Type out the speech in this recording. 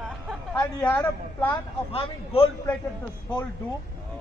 And he had a plan of having gold plated this whole dome.